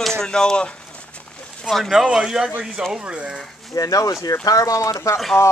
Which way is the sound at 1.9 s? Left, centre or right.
Centre.